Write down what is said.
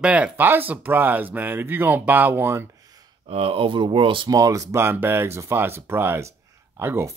Bad. Five Surprise, man. If you're going to buy one over the world's smallest blind bags of Five Surprise, I go.